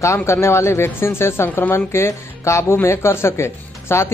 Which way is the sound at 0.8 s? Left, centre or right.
Left.